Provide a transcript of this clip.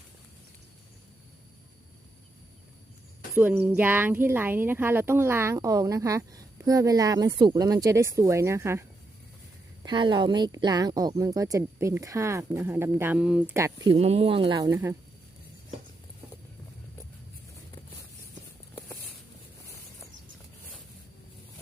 ส่วนยางที่ไหลนี่นะคะ เราต้องล้างออกนะคะ เพื่อเวลามันสุกแล้วมันจะได้สวยนะคะ ถ้าเราไม่ล้างออกมันก็จะเป็นคราบนะคะดำๆกัดผิวมะม่วงเรานะคะ